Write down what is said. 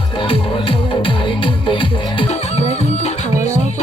তোমরা সবাই অনেকেই দেখেছো। আমরা কিন্তু খাওয়া দাওয়া।